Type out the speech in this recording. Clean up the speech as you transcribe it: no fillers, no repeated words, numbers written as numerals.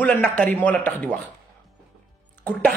La naqari moo la tax di wax ku tax.